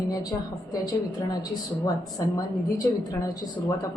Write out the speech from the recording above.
महिन्याच्या हफ्त्याच्या वितरणाची सुरुवात, सन्मान निधीच्या वितरणाची सुरुवात आपण.